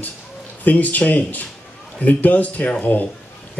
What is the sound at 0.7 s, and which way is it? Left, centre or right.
Speech, left.